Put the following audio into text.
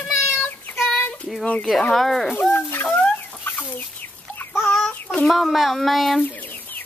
You're gonna get hurt. Come on, mountain man.